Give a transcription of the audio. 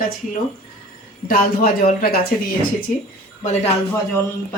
ছিল ডাল ধোয়া জলটা গাছে দিয়ে এসেছি, বলে ডাল ধোয়া জল।